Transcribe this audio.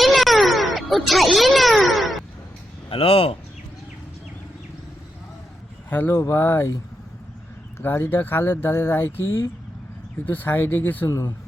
ना, उठाइए ना। হ্যালো। হ্যালো ভাই, গাড়িটা খালের ধারে রাখি একটু সাইডে গেছুনু।